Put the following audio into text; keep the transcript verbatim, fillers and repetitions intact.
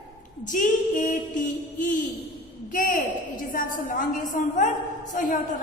G A T E, gate. It is also long A sound word. So you have to